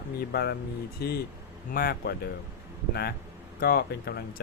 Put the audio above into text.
มีบารมีที่มากกว่าเดิมนะ ก็เป็นกำลังใจ